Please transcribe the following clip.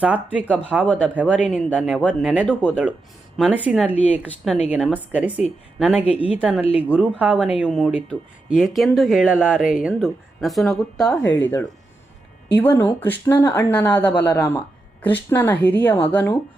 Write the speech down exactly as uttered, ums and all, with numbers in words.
ಸಾತ್ವಿಕ ಭಾವದ ಬೆವರಿನಿಂದ ನೆವ ನೆನೆದು ಹೋದಳು. ಮನಸ್ಸಿನಲ್ಲಿಯೇ ಕೃಷ್ಣನಿಗೆ ನಮಸ್ಕರಿಸಿ, ನನಗೆ ಈತನಲ್ಲಿ ಗುರುಭಾವನೆಯು ಮೂಡಿತು, ಏಕೆಂದು ಹೇಳಲಾರೆ ಎಂದು ನಸುನಗುತ್ತಾ ಹೇಳಿದಳು. ಇವನು ಕೃಷ್ಣನ ಅಣ್ಣನಾದ ಬಲರಾಮ, ಕೃಷ್ಣನ ಹಿರಿಯ ಮಗನು.